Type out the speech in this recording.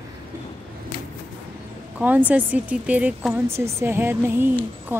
कौन सा सिटी तेरे कौन से शहर नहीं।